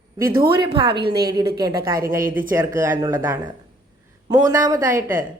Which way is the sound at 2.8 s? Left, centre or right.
Centre.